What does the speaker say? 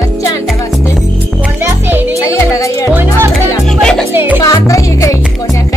First പാത്രം ഈ കഴുകിക്കോ, ഞാൻ.